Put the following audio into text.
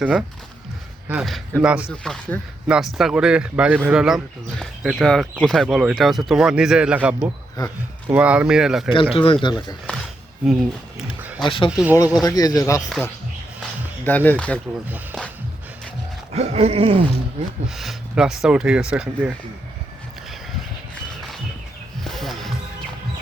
না? হ্যাঁ, পাশে। নাস্তা করে বাইরে বেরোলাম। এটা কোথায় বলো? এটা হচ্ছে তোমার নিজের এলাকা আব্বু। হ্যাঁ। তোমার আর্মির এলাকা এটা। ক্যান্টনমেন্ট এলাকা। আর সবচেয়ে বড় কথা কি, এই যে রাস্তা, ডানের ক্যান্টনমেন্ট রাস্তা উঠে গেছে এখান দিয়ে।